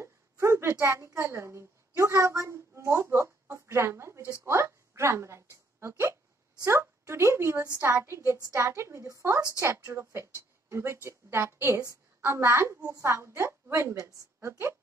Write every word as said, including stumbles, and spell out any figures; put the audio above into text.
From Britannica Learning. You have one more book of grammar which is called Grammarite. Okay. So today we will start it, get started with the first chapter of it, and which that is A Man Who Found the Windmills. Okay.